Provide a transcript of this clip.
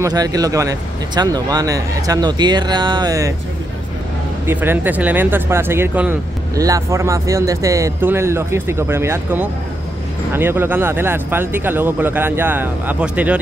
Vamos a ver qué es lo que van echando. Van echando tierra, diferentes elementos para seguir con la formación de este túnel logístico. Pero mirad cómo han ido colocando la tela asfáltica, luego colocarán ya a posteriori.